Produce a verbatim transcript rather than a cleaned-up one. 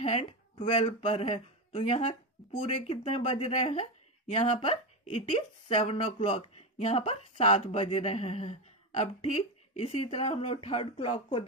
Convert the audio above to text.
Hand twelve पर है। तो यहाँ पूरे कितने बज रहे हैं? यहाँ पर it is seven o'clock, यहाँ पर सात बज रहे हैं। अब ठीक इसी तरह हम लोग थर्ड क्लॉक को।